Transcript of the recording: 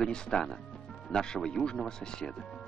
Афганистана, нашего южного соседа.